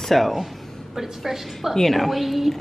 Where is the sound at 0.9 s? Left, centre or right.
Centre.